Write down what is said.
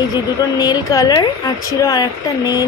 এই যে দুটো নেল কালার আর ছিল আর একটা নেল।